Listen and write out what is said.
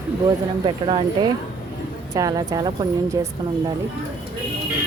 భోజనం పెట్టడం అంటే చాలా చాలా పుణ్యం చేసుకుని ఉండాలి.